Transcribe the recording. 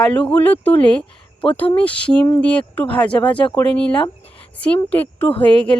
আলুগুলো তুলে প্রথমে শিম দিয়ে একটু ভাজা ভাজা করে নিলাম। শিমটা একটু হয়ে গেলে।